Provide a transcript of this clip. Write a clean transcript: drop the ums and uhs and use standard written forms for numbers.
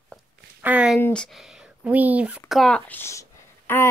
And we've got